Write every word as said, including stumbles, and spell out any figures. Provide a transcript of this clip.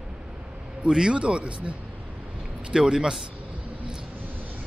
瓜生堂ですね、来ております。